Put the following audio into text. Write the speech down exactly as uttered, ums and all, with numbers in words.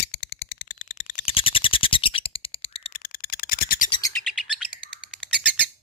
(no speech)